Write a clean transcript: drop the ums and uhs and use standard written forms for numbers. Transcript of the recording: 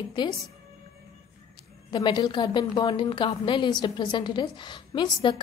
Like this, the metal carbon bond in carbonyl is represented as, means the